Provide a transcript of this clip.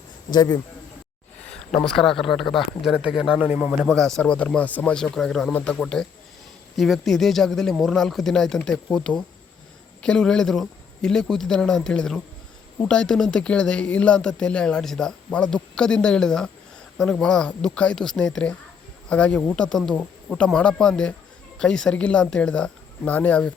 ಜೈ ಭೀಮ್. ನಮಸ್ಕಾರ ಕರ್ನಾಟಕದ ಜನತೆಗೆ. ನಾನು ನಿಮ್ಮ ಮನೆ ಮಗ, ಸರ್ವಧರ್ಮ ಸಮಾಜ ಸೇವಕರಾಗಿರೋ ಹನುಮಂತಕೋಟೆ. ಈ ವ್ಯಕ್ತಿ ಇದೇ ಜಾಗದಲ್ಲಿ 3-4 ದಿನ ಆಯ್ತಂತೆ ಕೂತು. ಕೆಲವರು ಹೇಳಿದರು, ಇಲ್ಲೇ ಕೂತಿದ್ದಾನಣ್ಣ ಅಂತ ಹೇಳಿದರು. ಊಟ ಆಯ್ತೇನು ಅಂತ ಕೇಳಿದೆ, ಇಲ್ಲ ಅಂತ ತಲೆ ಅಲ್ಲಾಡಿಸಿದ. ಭಾಳ ದುಃಖದಿಂದ ಹೇಳಿದ. ನನಗೆ ಭಾಳ ದುಃಖ ಆಯಿತು ಸ್ನೇಹಿತರೆ. ಹಾಗಾಗಿ ಊಟ ತಂದು ಊಟ ಮಾಡಪ್ಪ ಅಂದೆ, ಕೈ ಸರಿಗಿಲ್ಲ ಅಂತ ಹೇಳಿದ. ನಾನೇ ಆ ವ್ಯಕ್ತಿ.